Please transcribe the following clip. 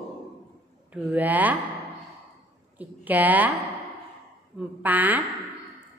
2, 3, 4.